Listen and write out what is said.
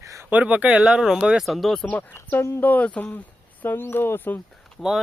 ஒரு பக்கம் எல்லாரும் ரொம்பவே சந்தோஷமா சந்தோஷம் சந்தோஷம்.